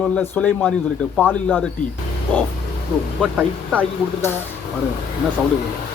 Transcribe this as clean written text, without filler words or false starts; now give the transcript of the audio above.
சுலைமானின்னு சொல்லிட்டு பால் இல்லாத டீ. ஓ, ரொம்ப டைட்டாக ஆக்கி கொடுத்துருக்காங்க. பாருங்க என்ன சவுண்டு.